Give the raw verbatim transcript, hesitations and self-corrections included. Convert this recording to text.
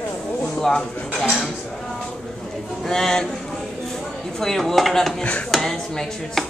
You lock it down. And then you put your wood up against the fence and make sure it's